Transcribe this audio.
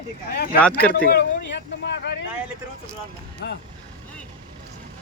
नाद करते का? वळवून ह्यातनं माघारी. हा.